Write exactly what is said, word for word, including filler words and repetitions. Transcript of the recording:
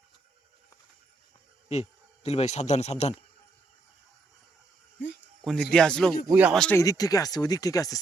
এ দিল ভাই, সাবধান সাবধান। কোন দিক দিয়ে আসলো? ওই আওয়াজটা এদিক থেকে আসছে, ওই দিক থেকে আসছে।